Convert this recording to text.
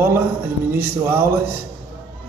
Administro aulas.